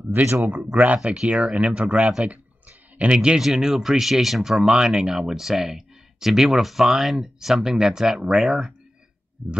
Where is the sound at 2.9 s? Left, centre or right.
Right.